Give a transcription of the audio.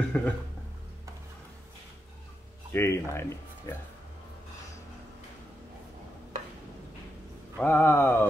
Oke, nah ini ya. Wow.